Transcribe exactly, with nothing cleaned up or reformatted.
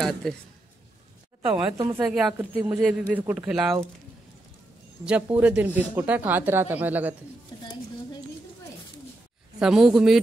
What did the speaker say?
आते तो है तुमसे कि आकृति मुझे भी बिस्कुट खिलाओ, जब पूरे दिन बिस्कुट है खाते रहा हमें लगत। समूह मीट।